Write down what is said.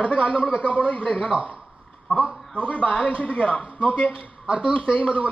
അടുത്ത കാലം നമ്മൾ വെക്കാൻ പോണത് ഇവിടെ കണ്ടോ. അപ്പൊ നമുക്കൊരു ബാലൻസ് ചെയ്ത് കയറാം. നോക്കിയേ, അടുത്തതും സെയിം അതുപോലെ.